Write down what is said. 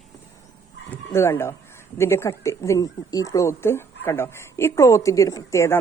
ഇത് കണ്ടോ, ഇതിന്റെ കട്ട്, ഈ ക്ലോത്ത് കണ്ടോ? ഈ ക്ലോത്തിന്റെ ഒരു പ്രത്യേകത.